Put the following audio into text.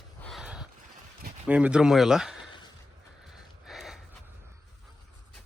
మేమిద్దరం మోయాలా.